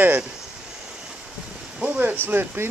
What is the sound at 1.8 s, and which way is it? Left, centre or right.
Speech, right.